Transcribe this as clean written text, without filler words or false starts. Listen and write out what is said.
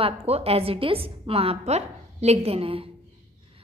आपको as it is वहाँ पर लिख देना है।